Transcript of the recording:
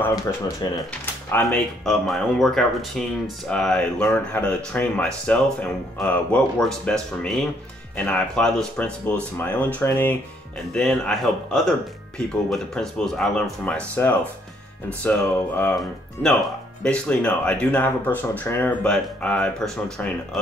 Have a personal trainer. I make up my own workout routines. I learn how to train myself and what works best for me. And I apply those principles to my own training. And then I help other people with the principles I learned for myself. And so, no, basically no, I do not have a personal trainer, but I personal train.